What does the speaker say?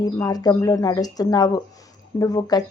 మార్గంలో నడుస్తున్నావు. నువ్వు.